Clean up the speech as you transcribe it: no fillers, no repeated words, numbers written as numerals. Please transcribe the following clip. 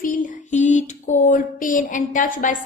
Feel heat, cold, pain and touch by